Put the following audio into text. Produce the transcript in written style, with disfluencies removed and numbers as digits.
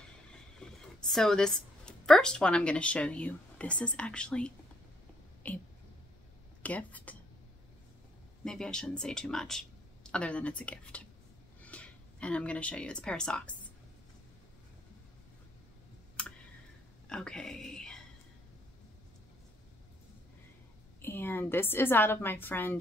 So this first one I'm going to show you, this is actually a gift. Maybe I shouldn't say too much other than it's a gift. And I'm going to show you, it's a pair of socks. Okay. And this is out of my friend